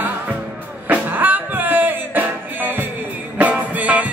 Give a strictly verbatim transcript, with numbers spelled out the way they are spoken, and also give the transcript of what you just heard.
I prayed that he would finish.